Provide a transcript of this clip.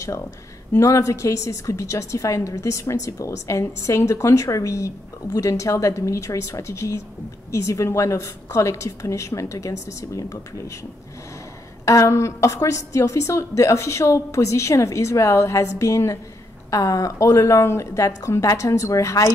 None of the cases could be justified under these principles, and saying the contrary would entail that the military strategy is even one of collective punishment against the civilian population. Of course, the official position of Israel has been all along that combatants were hiding.